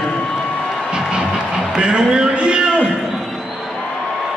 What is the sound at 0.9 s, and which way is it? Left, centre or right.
Music, right.